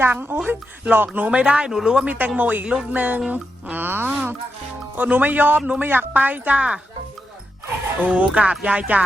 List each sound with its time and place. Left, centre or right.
0.0 s a man's voice: right
1.3 s speech: centre
2.1 s a man's voice: right
8.0 s a man's voice: centre